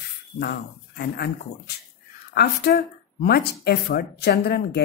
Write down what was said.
now, and unquote. After much effort, Chandran